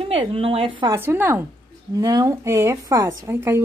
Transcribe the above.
Mesmo, não é fácil, não. Não é fácil. Ai, caiu.